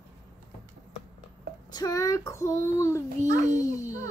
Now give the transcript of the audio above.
Turcool V.